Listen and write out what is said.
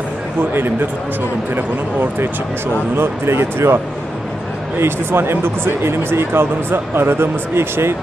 Bu elimde tutmuş olduğum telefonun ortaya çıkmış olduğunu dile getiriyor. HTC One M9'u elimize ilk aldığımızda aradığımız ilk şey